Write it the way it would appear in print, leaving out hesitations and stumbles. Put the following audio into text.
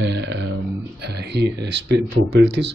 Properties.